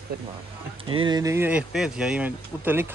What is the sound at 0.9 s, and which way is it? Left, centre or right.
A man's voice, centre.